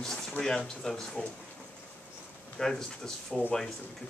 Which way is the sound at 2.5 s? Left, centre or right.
Centre.